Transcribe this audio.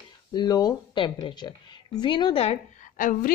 low temperature. We know that every